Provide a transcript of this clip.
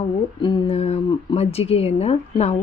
ಮಜ್ಜಿಗೆಯನ್ನು ನಾವು.